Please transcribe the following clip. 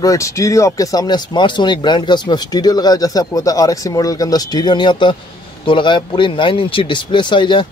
Android stereo आपके सामने smart sonic brand का इसमें स्टीरियो लगाया। जैसे आपको पता है RXC model के अंदर स्टीरियो नहीं आता, तो लगाया। पूरी 9 इंची डिस्प्ले साइज है।